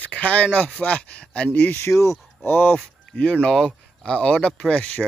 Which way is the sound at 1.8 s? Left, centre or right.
Left.